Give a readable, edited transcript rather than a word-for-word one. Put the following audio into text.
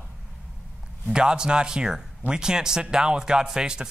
God's not here. We can't sit down with God face to